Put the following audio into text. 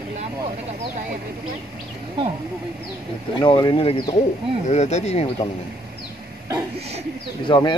Kena kali ni lagi teruk. Dari tadi ni petang ni. Bisa ambil.